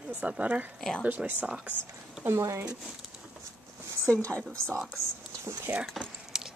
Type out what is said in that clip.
Is that better? Yeah. There's my socks. I'm wearing same type of socks, different pair.